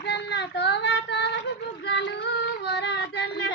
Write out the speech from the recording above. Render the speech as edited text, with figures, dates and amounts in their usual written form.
జన్న తోవ తోవకు బుగ్గలు ఓ రాజన్న.